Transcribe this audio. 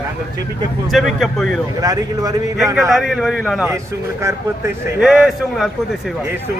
நாங்கள் ஜெபிக்க போகிறோம். ஜெபிக்க போகிறோம். எங்கள் அருகில் வருவீர்களானால் எங்கள் அருகில் வருவீர்களானால் இயேசு உங்களுக்கு அற்புதத்தை செய்வார். இயேசு உங்களுக்கு அற்புதத்தை செய்வார். இயேசு.